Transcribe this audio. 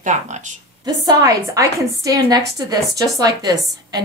That much. The sides, I can stand next to this just like this and